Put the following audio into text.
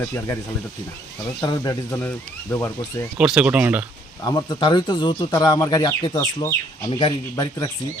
তুই আর গাড়ি চালাইতে না, তারা তারা ব্যাটির জন্য ব্যবহার করছে। করছে ঘটনাটা। আমার তো তারাই তো, যেহেতু তারা আমার গাড়ি আটকে তো আসলো, আমি গাড়ি বাড়িতে রাখছি।